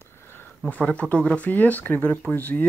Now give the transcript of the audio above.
Amo fare fotografie, scrivere poesie.